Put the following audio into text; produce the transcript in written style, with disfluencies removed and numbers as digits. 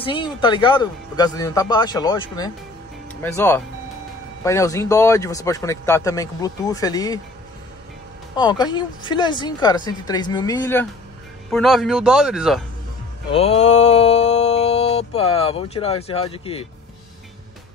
Sim, tá ligado? A gasolina tá baixa, lógico, né? Mas ó, painelzinho Dodge, você pode conectar também com Bluetooth ali. Ó, um carrinho filezinho, cara, 103 mil milha, por 9 mil dólares, ó. Opa, vamos tirar esse rádio aqui.